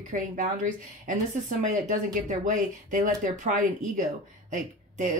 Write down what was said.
Creating boundaries. And this is somebody that doesn't get their way. They let their pride and ego, like, they